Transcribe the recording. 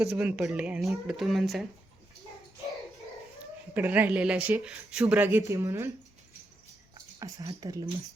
बंद पडले. आणि इकडं तुम्ही म्हणसाल इकडं राहिलेले असे शुभ्रा घेते म्हणून असं हातरलं मस्त.